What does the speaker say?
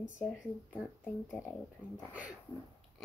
Seriously don't think that I would find that.